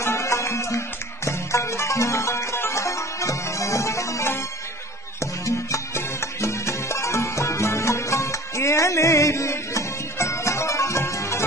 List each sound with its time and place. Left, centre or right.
0.0 s music: left